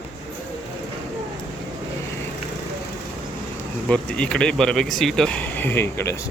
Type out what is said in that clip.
वरती इकडे बऱ्यापैकी सीट हे इकडे असं.